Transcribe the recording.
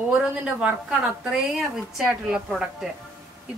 ഓരോന്നിന്റെ വർക്കാണ് അത്രയും റിച്ച് ആയിട്ടുള്ള പ്രൊഡക്റ്റ്.